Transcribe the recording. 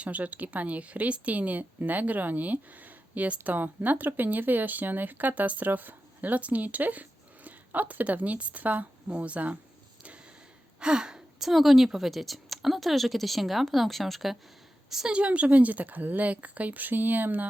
Książeczki pani Christiny Negroni. Jest to Na tropie niewyjaśnionych katastrof lotniczych od wydawnictwa Muza. Ha, co mogę o niej powiedzieć? Ano tyle, że kiedy sięgałam po tą książkę, sądziłam, że będzie taka lekka i przyjemna.